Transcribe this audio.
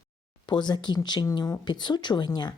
По закінченню підсочування.